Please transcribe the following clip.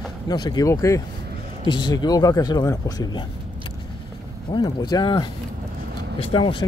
No se equivoque, y si se equivoca, que sea lo menos posible. Bueno, pues ya estamos en